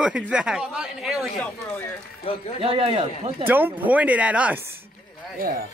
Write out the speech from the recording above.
Exact. No, I'm not inhaling it. Earlier. Yo. Put that Don't point it at us. Yeah.